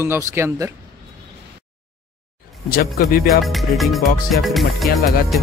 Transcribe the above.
दूंगा उसके अंदर। जब कभी भी आप ब्रीडिंग बॉक्स या फिर मटकियाँ लगाते